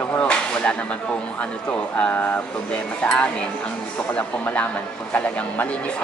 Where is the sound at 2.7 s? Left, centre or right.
Centre.